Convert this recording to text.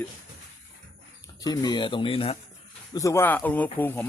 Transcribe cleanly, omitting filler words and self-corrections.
ที่มีตรงนี้นะฮะ รู้สึกว่าอุณหภูมิของ